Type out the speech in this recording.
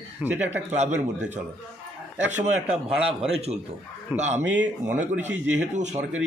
সেটা একটা ক্লাবের মধ্যে চলে, এক সময় একটা ভাড়া ঘরে চলতো। তা আমি মনে করেছি যেহেতু সরকারি